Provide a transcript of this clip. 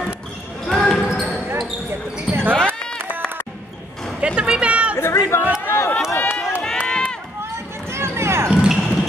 Get the rebound! Get the rebound! Come on, get down there!